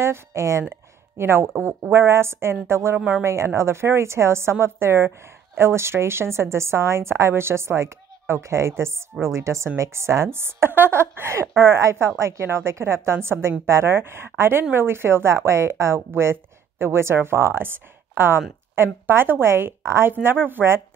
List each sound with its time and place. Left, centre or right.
0.0 s a woman's voice: right
20.1 s a woman's voice: right